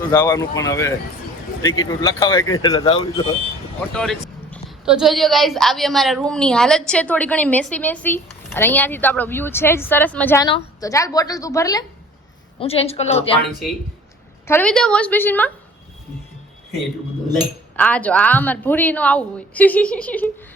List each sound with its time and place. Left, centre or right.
0.1 s speech: centre
3.9 s a woman's voice: centre
14.4 s a woman's voice: centre
17.7 s a woman's voice: centre